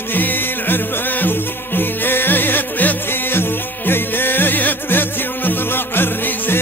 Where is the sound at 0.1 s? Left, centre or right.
Left.